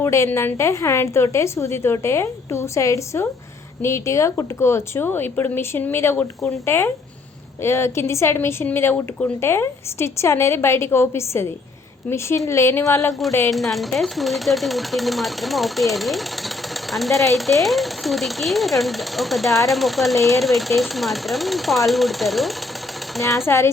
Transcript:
కూడా ఏంటంటే హ్యాండ్ తోటే సూదితోటే టూ సైడ్స్ నీట్గా కుట్టుకోవచ్చు. ఇప్పుడు మిషన్ మీద కుట్టుకుంటే, కింది సైడ్ మిషన్ మీద కుట్టుకుంటే స్టిచ్ అనేది బయటికి ఓపిస్తుంది. మిషన్ లేని వాళ్ళకు కూడా ఏంటంటే సూదితోటి కుట్టింది మాత్రం ఓపియది. అందరైతే సూదికి ఒక దారం ఒక లేయర్ పెట్టేసి మాత్రం ఫాల్ కుడతారు. నా శారీ.